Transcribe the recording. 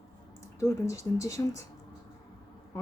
Tu już będzie 70.